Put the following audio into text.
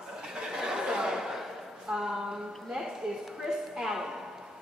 So, next is Chris Allen.